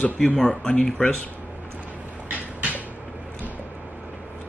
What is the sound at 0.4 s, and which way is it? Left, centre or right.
Speech, centre.